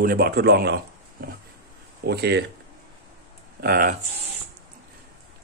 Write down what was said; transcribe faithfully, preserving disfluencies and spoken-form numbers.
ในบอร์ดทดลองเรา โอเค อ่า